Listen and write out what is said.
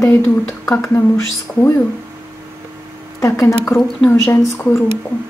Подойдут как на мужскую, так и на крупную женскую руку.